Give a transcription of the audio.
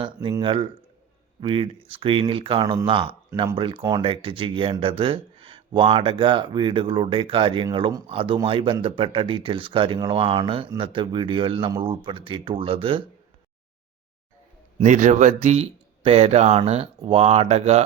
നിങ്ങൾ സ്ക്രീനിൽ കാണുന്ന നമ്പറിൽ കോൺടാക്റ്റ് ചെയ്യേണ്ടത്. വാടക വീടുകളുടെ കാര്യങ്ങളും അതുമായി ബന്ധപ്പെട്ട ഡീറ്റെയിൽസ് കാര്യങ്ങളുമാണ് ഇന്നത്തെ വീഡിയോയിൽ നമ്മൾ ഉൾപ്പെടുത്തിയിട്ടുള്ളത്. നിരവധി പേരാണ് വാടക.